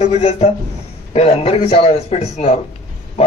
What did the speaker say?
ఎందుకు చేస్తా? నేను అందరికీ చాలా రెస్పెక్ట్ ఇస్తున్నారు.